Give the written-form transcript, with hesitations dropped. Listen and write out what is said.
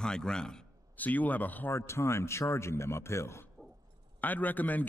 High ground, so you will have a hard time charging them uphill. I'd recommend